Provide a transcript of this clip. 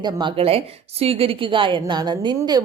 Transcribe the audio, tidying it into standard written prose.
മകളെ സ്വീകരിക്കുക എന്നാണ്. നിന്റെ.